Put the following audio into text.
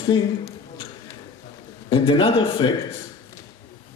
Thing. And another fact.